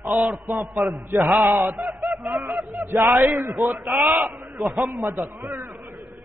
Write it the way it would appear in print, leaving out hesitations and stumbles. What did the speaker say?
औरतों पर जिहाद जायज होता तो हम मदद करें।